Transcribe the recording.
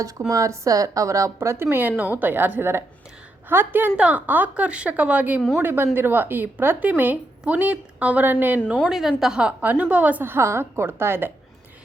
Rajkumar sir ಅವರ ಪ್ರತಿಮೆಯನ್ನು ತಯಾರಿಸಿದ್ದಾರೆ. ಅತ್ಯಂತ ಆಕರ್ಷಕವಾಗಿ ಮೂಡಿಬಂದಿರುವ ಈ ಪ್ರತಿಮೆ ಪುನೀತ್ ಅವರನ್ನೇ ನೋಡಿದಂತಹ ಅನುಭವ ಸಹ ಕೊಡ್ತಾ ಇದೆ.